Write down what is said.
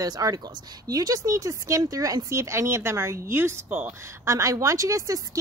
Those articles. You just need to skim through and see if any of them are useful. I want you guys to skim.